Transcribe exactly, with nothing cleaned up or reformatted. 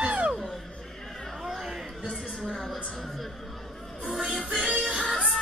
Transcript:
Physical, this is what I would tell her. When you feel your heart.